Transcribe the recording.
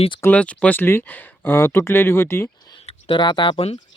हीच क्लच पसली तुटलेली होती. तर आता आपण.